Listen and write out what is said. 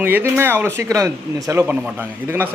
எதுவுமே அவ்வளோ சீக்கிரம் செலவு பண்ண மாட்டாங்க. இதுக்குன்னா.